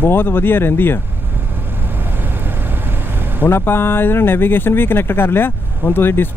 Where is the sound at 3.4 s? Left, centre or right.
Left.